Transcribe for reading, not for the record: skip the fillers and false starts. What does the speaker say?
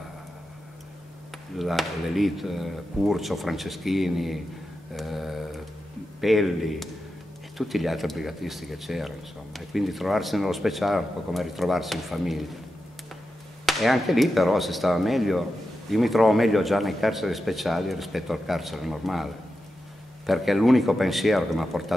L'elite, Curcio, Franceschini, Pelli e tutti gli altri brigatisti che c'erano, insomma. E quindi trovarsi nello speciale è un po' come ritrovarsi in famiglia. E anche lì però si stava meglio, io mi trovo meglio già nei carceri speciali rispetto al carcere normale, perché l'unico pensiero che mi ha portato